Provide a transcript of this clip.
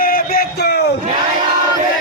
ಬೇಕು.